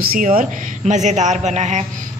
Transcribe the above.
और मज़ेदार बना है।